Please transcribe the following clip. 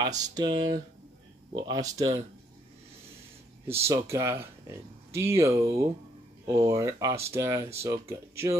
Asta, Hisoka, and Dio, or Asta, Hisoka, Joe.